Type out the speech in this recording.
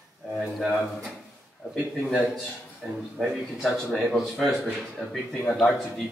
And a big thing that, and maybe you can touch on the airbox first, but a big thing I'd like to